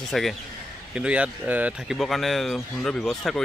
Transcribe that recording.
চাগে, কিন্তু ইয়াত থাকিবৰ কাৰণে সুন্দৰ ব্যৱস্থা কৰি।